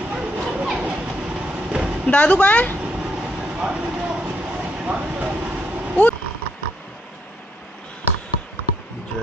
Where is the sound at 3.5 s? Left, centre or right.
Centre.